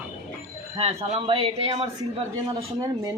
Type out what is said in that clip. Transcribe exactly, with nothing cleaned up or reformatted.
হ্যাঁ সালাম ভাই, এটাই আমার সিলভার জেনারেশনের মেন।